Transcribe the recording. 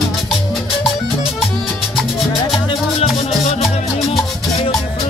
La gente se burla con nosotros que venimos, ellos disfrutan.